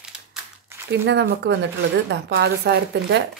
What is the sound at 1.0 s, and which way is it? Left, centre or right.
Speech, right.